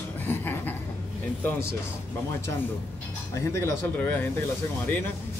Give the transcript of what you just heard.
Entonces, vamos echando. Hay gente que la hace al revés, hay gente que la hace con harina.